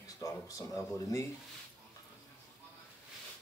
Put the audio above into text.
Start off with some elbow to knee.